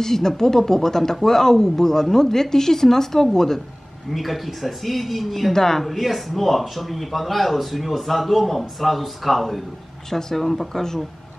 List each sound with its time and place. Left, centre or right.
0.0 s speech: centre
4.1 s a man's voice: centre
5.5 s speech: centre
5.9 s a man's voice: centre